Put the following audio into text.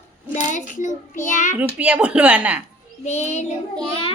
10 રૂપિયા. રૂપિયા બોલવાના. 2 રૂપિયા.